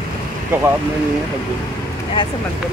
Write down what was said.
कबाब में नहीं है हड्डी। ऐसे मत बोलो।